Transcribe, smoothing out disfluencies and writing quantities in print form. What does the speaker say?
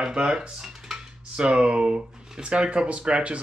$5. So it's got a couple scratches